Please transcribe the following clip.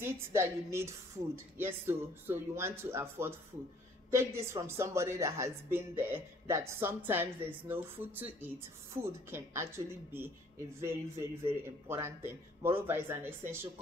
It that you need food? Yes, so you want to afford food. Take this from somebody that has been there, that sometimes there's no food to eat. Food can actually be a very, very, very important thing. Moreover, it's an essential.